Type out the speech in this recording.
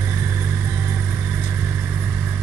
(no speech)